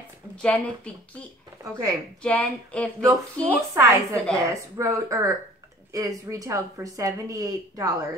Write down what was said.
Genifique. Okay. Genifique. The full size of this is retailed for $78.